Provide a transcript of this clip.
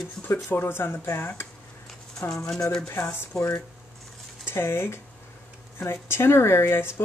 Put photos on the back. Another passport tag. An itinerary. I suppose.